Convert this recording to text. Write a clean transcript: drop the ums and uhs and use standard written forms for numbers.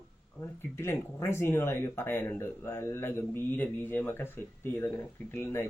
അങ്ങനെ കിടിലൻ കുറേ സീനുകൾ അതിൽ പറയാനുണ്ട്. നല്ല ഗംഭീര BGM ഒക്കെ സെറ്റ് ചെയ്ത് അങ്ങനെ കിടിലനായി.